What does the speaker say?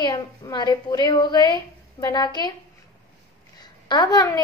हमारे पूरे हो गए बना के। अब हमने।